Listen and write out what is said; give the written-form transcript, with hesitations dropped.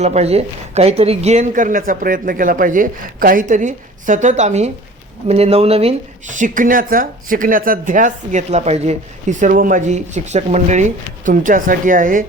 पाहिजे, काहीतरी गेन करण्याचा प्रयत्न केला पाहिजे, काहीतरी सतत आम्ही म्हणजे नवनवीन शिकण्याचा ध्यास घेतला पाहिजे. ही सर्व माझी शिक्षक मंडळी तुमच्यासाठी आहे.